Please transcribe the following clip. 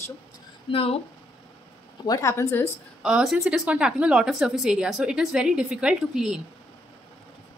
Now what happens is, since it is contacting a lot of surface area, so it is very difficult to clean.